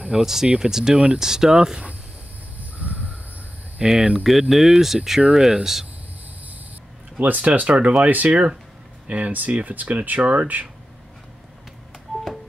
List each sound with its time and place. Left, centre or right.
0.1 s speech: centre
2.8 s a sound: right
3.9 s speech: centre
4.2 s speech: centre
7.2 s speech: right